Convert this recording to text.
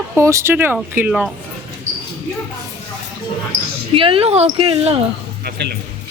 ಪೋಸ್ಟರೇ ಹಾಕಿಲ್ಲ, ಎಲ್ಲೂ ಹಾಕೇ ಇಲ್ಲ. ಹಾಕಲ್ಲ.